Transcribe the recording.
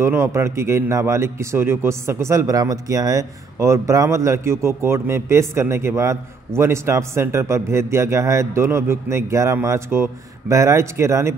दोनों अपहरण की गई नाबालिग किशोरियों को सकुशल बरामद किया है और बरामद लड़कियों को कोर्ट में पेश करने के बाद one stop centre पर भेज दिया गया है। दोनों अभियुक्त ने 11 मार्च को बहराइच के रानी।